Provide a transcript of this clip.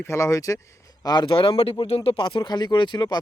ফেলা হয়েছে। আর জয়রামবাটি পর্যন্ত পাথর খালি করেছিল।